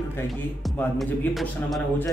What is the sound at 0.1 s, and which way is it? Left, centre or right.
A man's voice, centre.